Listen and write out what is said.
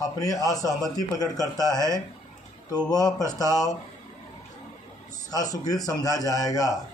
अपनी असहमति प्रकट करता है तो वह प्रस्ताव अस्वीकृत समझा जाएगा।